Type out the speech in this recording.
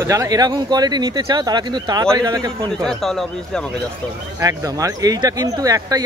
যারা এরকম কোয়ালিটি নিতে চাও তারা কিন্তু তাড়াতাড়ি দাদাকে ফোন করো, তাহলে অবভিয়াসলি আমাকে আসতে হবে। একদম। আর এইটা কিন্তু একটাই।